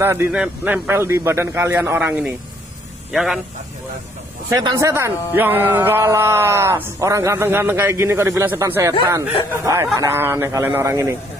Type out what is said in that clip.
Dinempel di badan kalian orang ini, ya kan? Setan-setan? Ya enggak lah. Orang ganteng-ganteng kayak gini kok dibilang setan-setan. Hai, aneh-aneh kalian orang ini.